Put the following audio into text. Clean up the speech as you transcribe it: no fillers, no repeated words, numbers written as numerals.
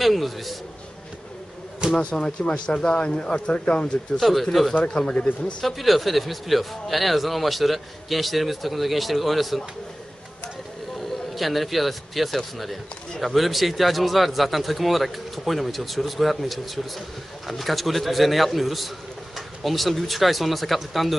Memnunuz biz. Bundan sonraki maçlarda aynı artarak devam edecek diyorsunuz. Tabii. Playoff'lara kalmak hedefiniz. Tabii playoff hedefimiz playoff. Yani en azından o maçları gençlerimiz, takımda gençlerimiz oynasın. Kendilerine piyasa yapsınlar yani. Ya böyle bir şeye ihtiyacımız vardı. Zaten takım olarak top oynamaya çalışıyoruz, gol atmaya çalışıyoruz. Yani birkaç gol atıp üzerine yatmıyoruz. Onun dışında 1,5 ay sonra sakatlıktan döndüm.